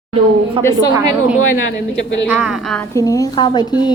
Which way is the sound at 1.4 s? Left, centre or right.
Left.